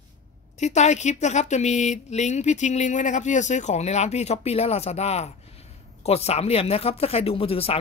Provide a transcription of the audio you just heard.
ที่ใต้คลิปนะครับจะมีลิงก์พี่ทิ้งลิงก์ไว้นะครับที่จะซื้อของในร้านพี่ Shopee และ Lazada กดสามเหลี่ยมนะครับถ้าใครดูมือถือสาม